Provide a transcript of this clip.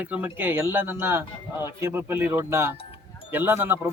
ಕಾರ್ಯಕ್ರಮಕ್ಕೆ ಎಲ್ಲ ನನ್ನ ಕೆಬಪಲ್ಲಿ ರೋಡ್ನ ಎಲ್ಲ ನನ್ನ.